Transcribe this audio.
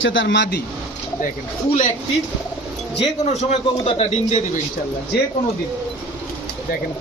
তার মাদি দেখেন ফুল অ্যাক্টিভ, যে কোনো সময় কবুতরটা ডিম দিয়ে দিবে ইনশাল্লাহ, যে কোনো দিন। দেখেন।